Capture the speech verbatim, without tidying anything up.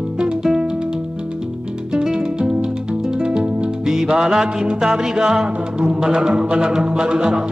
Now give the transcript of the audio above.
Viva la Quinta Brigada, rumba la rumba la rumba la.